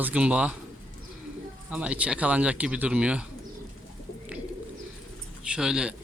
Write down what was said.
Azgın boğa. Ama hiç yakalanacak gibi durmuyor. Şöyle.